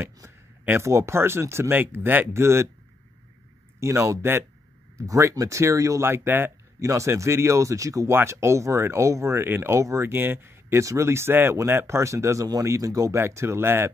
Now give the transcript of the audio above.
And for a person to make that good, you know, that great material like that, you know what I'm saying, videos that you could watch over and over and over again, it's really sad when that person doesn't want to even go back to the lab.